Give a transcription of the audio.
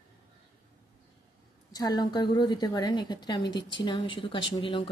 ঝাল লঙ্কার গুঁড়ো দিতে পারেন, এক্ষেত্রে আমি দিচ্ছি না, আমি শুধু কাশ্মীরি লঙ্কা।